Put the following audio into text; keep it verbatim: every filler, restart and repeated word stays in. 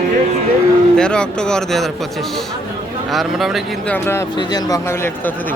তেরো অক্টোবর দুই হাজার পঁচিশ। আর মোটামুটি কিন্তু আমরা ফ্রিজিয়ান বকনাগুলি একটু তথ্য দিব।